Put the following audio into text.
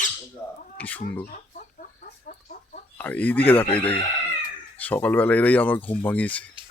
কি সুন্দর। আর এইদিকে দেখো, এইদিকে সকালবেলা এরাই আমার ঘুম ভাঙিয়েছে।